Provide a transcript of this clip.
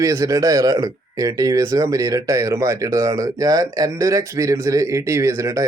TVSന്റെ ടയറാണ്. TVS കമ്പനിയുടെ tyre മാറ്റിയിട്ടതാണ്. ഞാൻ എന്റെ ഒരു എക്സ്പീരിയൻസിൽ ഈ TVSന്റെ ടയർ.